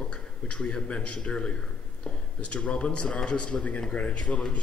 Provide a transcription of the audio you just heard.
Which we have mentioned earlier. Mr. Robbins, an artist living in Greenwich Village,